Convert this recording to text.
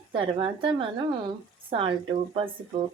తర్వాత మనం సాల్టు, పసుపు.